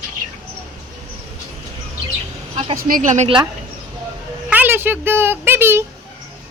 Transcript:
আকাশ মেঘলা মেঘলা। Hello সুখদুখ baby.